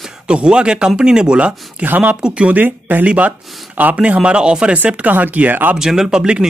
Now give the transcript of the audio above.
तो हुआ क्या, कंपनी ने बोला कि हम आपको क्यों दें, पहली बात आपने हमारा ऑफर एक्सेप्ट कहां किया है, आप जनरल पब्लिक नहीं।